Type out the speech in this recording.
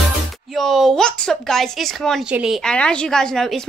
Yo, what's up guys, it's Commander Jilly, and as you guys know, it's